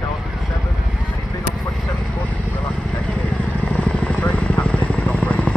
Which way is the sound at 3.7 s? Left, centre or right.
Left.